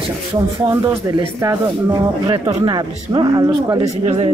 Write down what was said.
Son fondos del Estado no retornables, ¿no? A los cuales ellos deben.